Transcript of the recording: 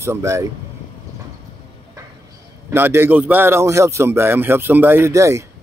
Somebody. Now, a day goes by, I don't help somebody. I'm going to help somebody today.